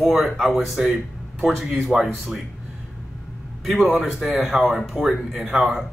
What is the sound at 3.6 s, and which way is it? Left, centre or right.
Speech, centre.